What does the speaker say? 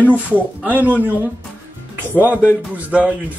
Il nous faut un oignon, 3 belles gousses d'ail, une